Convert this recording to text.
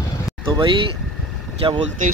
तो भाई क्या बोलते।